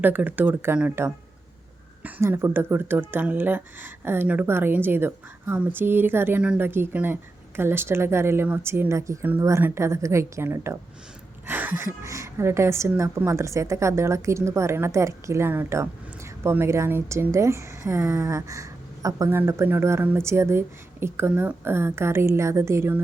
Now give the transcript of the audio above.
ഫുഡൊക്കെ എടുത്ത് കൊടുക്കുകയാണ് കേട്ടോ. അങ്ങനെ ഫുഡൊക്കെ എടുത്ത് കൊടുത്ത് നല്ല എന്നോട് പറയുകയും ചെയ്തു, അമ്മച്ചി ഈ ഒരു കറിയാണ് ഉണ്ടാക്കിയിരിക്കണേ, നല്ല ഇഷ്ടമുള്ള കറിയല്ലേ അമ്മച്ചി ഉണ്ടാക്കിയിരിക്കണമെന്ന് പറഞ്ഞിട്ട് അതൊക്കെ കഴിക്കുകയാണ് കേട്ടോ. നല്ല ടേസ്റ്റ് ഉണ്ട്. അപ്പോൾ മദ്രസയത്തെ കഥകളൊക്കെ ഇരുന്ന് പറയണ തിരക്കിലാണ് കേട്ടോ. പൊമഗ്രാനൈറ്റിന്റെ അപ്പം കണ്ടപ്പോൾ എന്നോട് പറഞ്ഞു, അമ്മച്ചി അത് ഇക്കൊന്ന് കറിയില്ലാതെ തരുമെന്ന്.